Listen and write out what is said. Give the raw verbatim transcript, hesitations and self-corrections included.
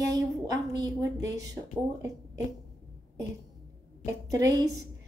E aí o amigo deixa o é, é, é, é três.